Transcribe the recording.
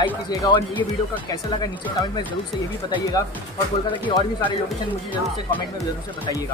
Like कीजिएगा और ये वीडियो का कैसा लगा नीचे कमेंट में ज़रूर से ये भी बताइएगा। और कोलकाता की और भी सारे लोकेशन मुझे ज़रूर से कमेंट में ज़रूर से बताइएगा।